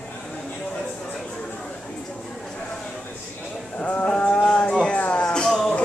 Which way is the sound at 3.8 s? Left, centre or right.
Left.